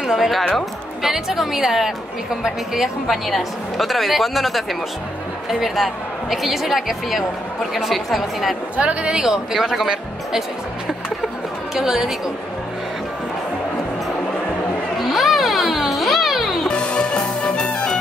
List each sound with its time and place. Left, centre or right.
0.0 s speech: centre
8.7 s speech: right
9.1 s speech: centre
11.7 s speech: centre
15.0 s music: centre
16.6 s music: left